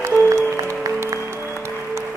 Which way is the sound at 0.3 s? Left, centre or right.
Right.